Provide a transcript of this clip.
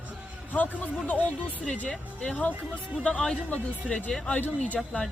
Halkımız burada olduğu sürece, halkımız buradan ayrılmadığı sürece ayrılmayacaklar.